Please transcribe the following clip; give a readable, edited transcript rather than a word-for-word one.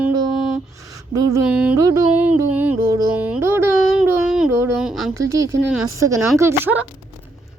ডুডুং ডুডুং ডুং ডুডুং ডুডুং ডুং ডুডুং। আঙ্কেলজি এখানে নাচছে কেন? আঙ্কেলজি সরা।